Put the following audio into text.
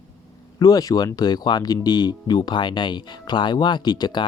ลั่วฉวนเผยความยินดีอยู่ภายใน คล้ายว่ากิจกา